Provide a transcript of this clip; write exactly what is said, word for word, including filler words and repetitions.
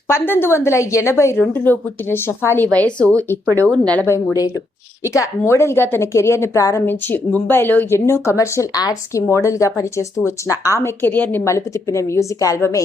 పంతొమ్మిది వందల ఎనభై రెండులో పుట్టిన షఫాలి వయసు ఇప్పుడు నలభై మూడేళ్లు. ఇక మోడల్ గా తన కెరియర్ ని ప్రారంభించి ముంబైలో ఎన్నో కమర్షియల్ యాడ్స్ కి మోడల్ గా పనిచేస్తూ వచ్చిన ఆమె కెరియర్ ని మలుపు తిప్పిన మ్యూజిక్ ఆల్బమే.